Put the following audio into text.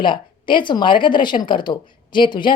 तेच मार्गदर्शन करतो जे तुझ्या.